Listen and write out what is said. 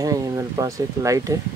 ये मेरे पास एक लाइट है।